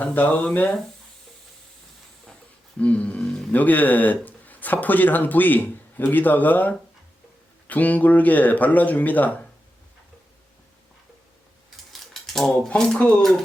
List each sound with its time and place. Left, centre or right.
0.0 s speech: left
2.7 s speech: centre
12.2 s speech: centre